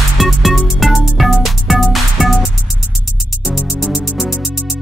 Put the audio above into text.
(no speech)